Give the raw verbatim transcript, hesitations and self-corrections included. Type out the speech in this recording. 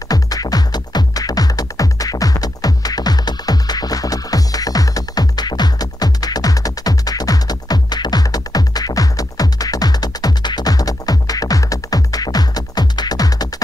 (no speech)